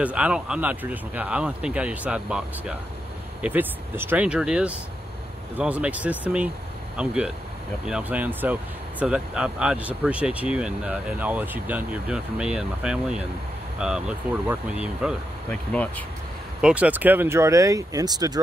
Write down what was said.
Because I'm not a traditional guy. I'm a think out of your side box guy. If it's the stranger it is, as long as it makes sense to me, I'm good. Yep. You know what I'm saying? So that I just appreciate you and all that you've done, you're doing for me and my family, and look forward to working with you even further. Thank you much. Folks, that's Kevin Jardé, Insta.